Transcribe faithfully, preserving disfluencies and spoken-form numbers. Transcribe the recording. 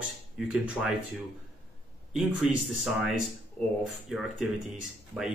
You can try to increase the size of your activities by